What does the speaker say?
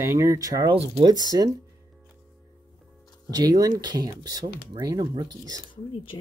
Banger, Charles Woodson, Jalen Camp. So random rookies. So many.